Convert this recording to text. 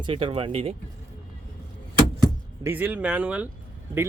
Seater బండి ఇది. Diesel manual.